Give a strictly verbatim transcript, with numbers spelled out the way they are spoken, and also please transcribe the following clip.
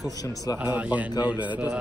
في شي مصلحة آه بنكه ولا هذا.